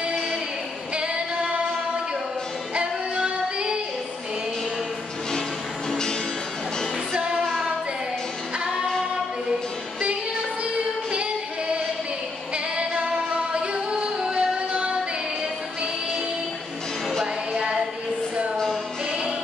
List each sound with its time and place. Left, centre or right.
0.9 s female singing: right
2.7 s music: right
5.9 s music: centre
14.2 s music: right
17.6 s music: right